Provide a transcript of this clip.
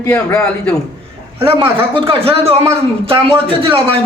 રૂપિયા હમણાં આલી જઉં. એટલે માથાકૂટ કરશે ને તો અમારે ચામોર છે લાવવાની.